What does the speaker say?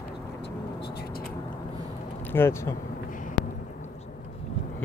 Чуть-чуть. Да, чё?